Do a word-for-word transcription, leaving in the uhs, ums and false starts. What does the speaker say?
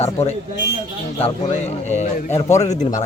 তারপরে তারপরে এ, এর পরের দিন মারা।